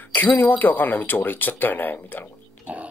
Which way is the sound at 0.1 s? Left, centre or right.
Left.